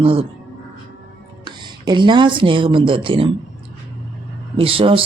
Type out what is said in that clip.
എല്ലാ സ്നേഹബന്ധത്തിനും.